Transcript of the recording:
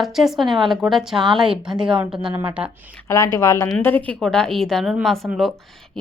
Work చేసుకునే వాళ్ళకు కూడా చాలా ఇబ్బందిగా ఉంటుందన్నమాట. అలాంటి వాళ్ళందరికీ కూడా ఈ ధనుర్మాసంలో.